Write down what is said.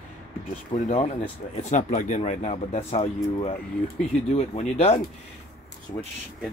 Just put it on, and it's not plugged in right now, but that's how you do it. When you're done, switch it.